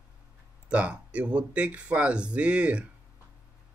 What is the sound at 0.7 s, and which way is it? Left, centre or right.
Speech, centre.